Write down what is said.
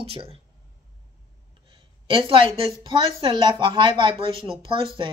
It's like this person left a high vibrational person.